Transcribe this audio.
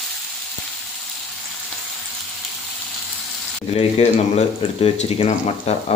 ഇതിലേക്ക് നമ്മൾ എടുത്തു വെച്ചിരിക്കുന്ന മട്ട.